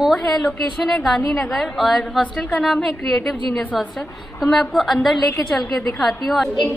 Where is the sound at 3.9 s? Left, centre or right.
Centre.